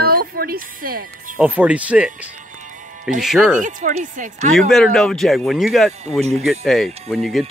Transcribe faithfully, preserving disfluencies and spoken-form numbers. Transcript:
No, forty-six. Oh, forty-six. Are you sure? I think it's forty-six. You better know. Double check. When you got, when you get, hey, when you get.